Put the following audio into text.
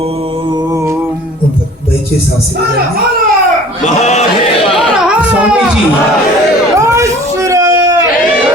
దయచేసి ఆశీర్వదించండి. స్వామీజీ.